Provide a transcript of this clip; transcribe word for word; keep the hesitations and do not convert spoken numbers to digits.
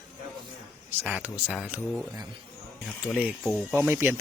สาธุสาธุนะครับครับ ตัวเลขปู่ก็ไม่เปลี่ยน